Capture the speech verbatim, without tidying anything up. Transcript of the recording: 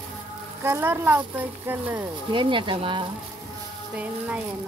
Colour लावतोय, colour. Pen येता मा. पेन नाही.